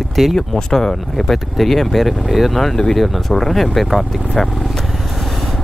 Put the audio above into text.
தெரியும், மோஸ்ட்டாக நிறைய பேர்த்துக்கு தெரியும் என் பேர். இருந்தாலும் இந்த வீடியோ நான் சொல்கிறேன், என் பேர் கார்த்திக் ஃபேம்.